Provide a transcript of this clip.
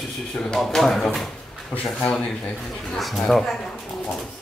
去个不是，还有那个谁，想到。忘了。